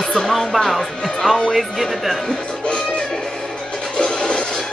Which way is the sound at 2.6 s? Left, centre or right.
Left.